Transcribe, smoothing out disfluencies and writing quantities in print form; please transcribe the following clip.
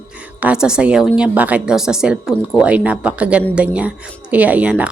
Kasasayaw niya, bakit daw sa cellphone ko ay napakaganda niya. Kaya ayan.